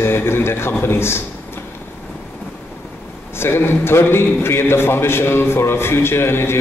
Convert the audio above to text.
within their companies. Thirdly, create the foundation for a future energy.